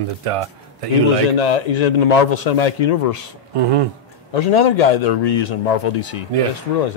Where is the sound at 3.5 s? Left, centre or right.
Right.